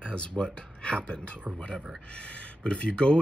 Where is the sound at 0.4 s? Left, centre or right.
Left.